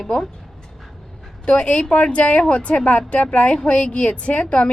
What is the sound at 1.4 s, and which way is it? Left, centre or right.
A woman's voice, left.